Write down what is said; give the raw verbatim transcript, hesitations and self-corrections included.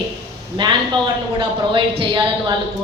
Man పవర్ను కూడా provide చేయాలని వాళ్ళు.